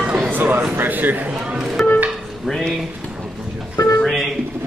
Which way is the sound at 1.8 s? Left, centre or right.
Left.